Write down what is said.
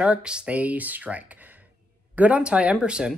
Sharks, they strike. Good on Ty Emberson.